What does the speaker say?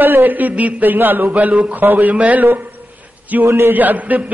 လေး ဣတိသိင်္ဂလို့ ဘယ်လိုခေါ်ပေမဲ့လို့ ကျိုနေကြသစ်ပ